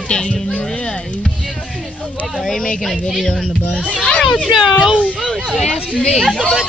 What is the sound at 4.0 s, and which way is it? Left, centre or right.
Speech, left.